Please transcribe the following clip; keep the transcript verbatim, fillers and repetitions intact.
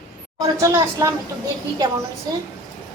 পরে চলে আসলাম, একটু দেখি কেমন হয়েছে।